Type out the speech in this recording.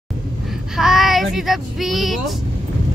Hi, see the beach.